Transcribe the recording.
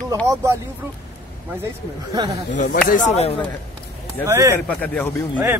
Rouba livro, mas é isso mesmo. Mas é isso mesmo, né? Já fui cara pra cadeia, roubei um livro.